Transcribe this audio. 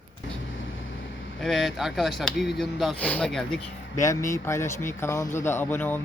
Evet arkadaşlar, bir videonun daha sonuna geldik. Beğenmeyi, paylaşmayı, kanalımıza da abone olmayı